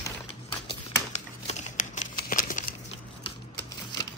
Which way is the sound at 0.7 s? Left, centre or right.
Left.